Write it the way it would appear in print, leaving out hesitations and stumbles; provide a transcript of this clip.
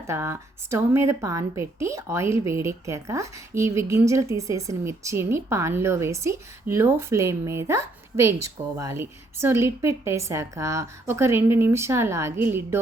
Stove మీద pan పెట్టి oil వేడెక్కాక ఈ గింజలు తీసేసిన మిర్చిని పాన్లో వేసి లో ఫ్లేమ్ మీద వేయించుకోవాలి. సో లిడ్ పెట్టేశాక ఒక 2 నిమిషాలు ఆగి లిడ్.